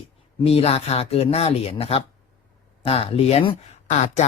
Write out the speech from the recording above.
มีราคาเกินหน้าเหรียญนะครับ เหรียญอาจจะ